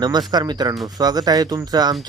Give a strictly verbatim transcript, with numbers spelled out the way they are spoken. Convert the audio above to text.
नमस्कार मित्रांनो, स्वागत आहे तुमचं आमच्या.